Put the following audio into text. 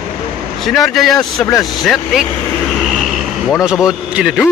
Sinar Jaya 11 ZX Wonosobo Ciledug.